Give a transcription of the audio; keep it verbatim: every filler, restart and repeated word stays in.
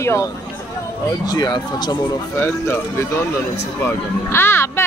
Oggi facciamo un'offerta, le donne non si pagano. Ah, beh.